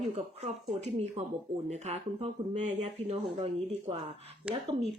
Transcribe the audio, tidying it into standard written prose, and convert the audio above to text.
อยู่กับครอบครัวที่มีความอบอุ่นนะคะ คุณพ่อคุณแม่ญาติพี่น้องของเราอย่างนี้ดีกว่า แล้วก็มี